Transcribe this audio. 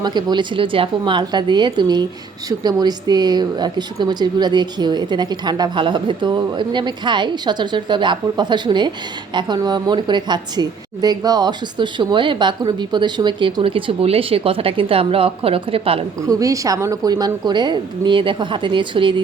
আমাকে বলেছিল যে আপু মালটা দিয়ে তুমি শুকনো মরিচ দিয়ে আর কি শুকনো মরিচের গুঁড়া দিয়ে খেও, এতে নাকি ঠান্ডা ভালো হবে। তো এমনি আমি খাই সচরাচর, তবে আপুর কথা শুনে এখন মনে করে খাচ্ছি। দেখবা অসুস্থ সময়ে বা কোনো বিপদের সময় কেউ কোনো কিছু বললে সে কথাটা কিন্তু আমরা অক্ষর অক্ষরে পালন করি। খুবই সামান্য পরিমাণ করে নিয়ে দেখো হাতে নিয়ে ছড়িয়ে।